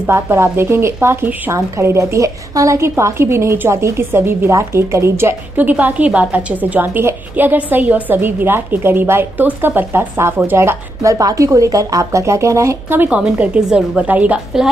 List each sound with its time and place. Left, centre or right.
0.0 s a woman's voice: right
12.9 s a woman's voice: right
13.2 s a woman's voice: centre